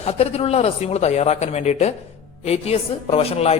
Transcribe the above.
അത്തരത്തിലുള്ള റെസ്യൂമുകൾ തയ്യാറാക്കാൻ വേണ്ടിയിട്ട് ATS പ്രൊഫഷണലായിട്ട്.